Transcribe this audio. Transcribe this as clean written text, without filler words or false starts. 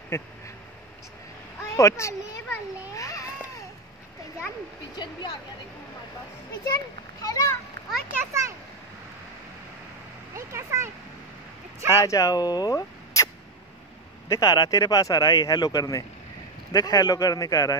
अरे बल्ले बल्ले पिजन, पिजन भी आ गया देखो हमारे पास। पिजन हेलो, और कैसा है? ये कैसा है? अच्छा आ जाओ, देख आ रहा तेरे पास आ रहा है हेलो करने, देख हेलो करने का आ रहा है।